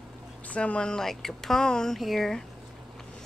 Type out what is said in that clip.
Someone like Capone here.